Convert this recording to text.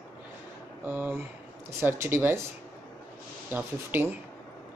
Search device, yeah, 15.